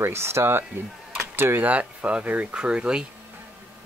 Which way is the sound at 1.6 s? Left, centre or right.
Right.